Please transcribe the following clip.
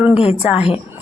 घ्यायचं आहे.